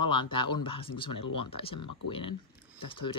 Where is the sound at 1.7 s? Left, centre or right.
Left.